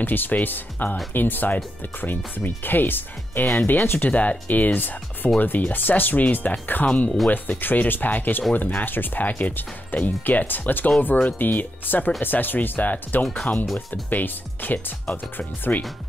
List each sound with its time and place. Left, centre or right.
0.0 s speech: left
4.1 s speech: left
6.9 s speech: left
7.2 s speech: left